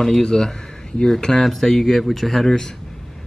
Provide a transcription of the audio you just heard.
Want to use your clamps that you get with your headers.